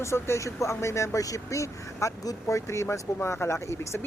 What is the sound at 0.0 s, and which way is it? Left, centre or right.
Speech, left.